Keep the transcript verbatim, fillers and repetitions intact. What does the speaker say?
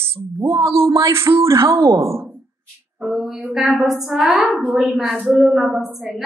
Swallow my food whole. हो, यो कहाँ बस्छ? होलमा, दुलोमा बस्छ, होइन?